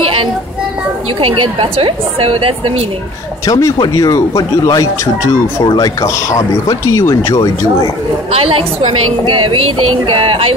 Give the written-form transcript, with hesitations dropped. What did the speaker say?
And you can get better. So that's the meaning. Tell me what you like to do for like a hobby. What do you enjoy doing? I like swimming, reading. I